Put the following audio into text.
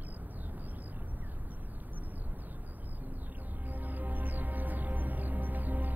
(no speech)